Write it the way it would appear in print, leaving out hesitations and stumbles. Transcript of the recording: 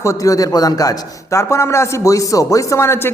ক্ষত্রিয়দের প্রধান কাজ। তারপর আমরা আসি বৈশ্য। বৈশ্য মানে হচ্ছে